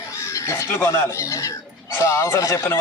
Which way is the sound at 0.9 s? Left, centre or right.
Left.